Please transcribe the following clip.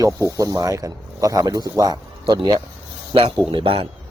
ยมปลูกต้นไม้กัน ก็ทำให้รู้สึกว่าต้นเนี้ย น่าปลูกในบ้าน